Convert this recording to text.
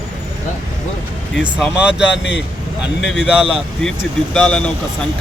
ఈ సమాజాన్ని అన్ని విధాల తీర్చిదిద్దాలని ఒక.